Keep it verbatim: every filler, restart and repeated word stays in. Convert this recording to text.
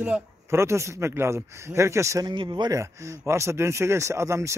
Protesto etmek lazım. Herkes senin gibi var ya. Varsa dönse gelse adam.